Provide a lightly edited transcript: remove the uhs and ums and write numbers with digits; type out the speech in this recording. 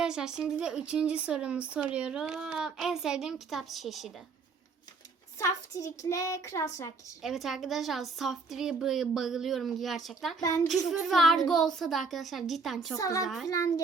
Arkadaşlar, şimdi de üçüncü sorumu soruyorum. En sevdiğim kitap çeşidi. Saftirik'le Kral Şakir. Evet arkadaşlar, Saftirik'e bayılıyorum gerçekten. Ben çok seviyorum. Küfür ve argo olsa da arkadaşlar cidden çok güzel. Salak falan.